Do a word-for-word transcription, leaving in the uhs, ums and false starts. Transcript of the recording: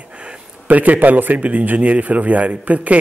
Perché parlo sempre di ingegneri ferroviari? Perché